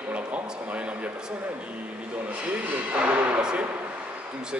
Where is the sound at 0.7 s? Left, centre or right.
Right.